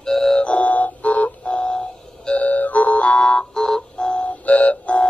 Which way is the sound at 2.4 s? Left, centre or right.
Left.